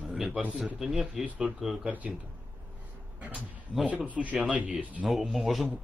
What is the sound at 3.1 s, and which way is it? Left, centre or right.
Speech, right.